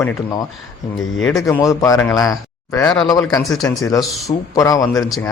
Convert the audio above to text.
பண்ணிட்டு இருந்தோம். இங்கே எடுக்கும் போது பாருங்களேன், வேறு லெவல் கன்சிஸ்டன்சியில் சூப்பராக வந்துருந்துச்சுங்க.